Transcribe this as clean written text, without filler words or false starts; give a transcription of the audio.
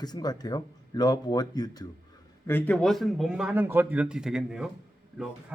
쓴 것 같아요. Love what you do. 그러니까 이때 what은 뭐뭐 하는 것 이런 뜻이 되겠네요. Love.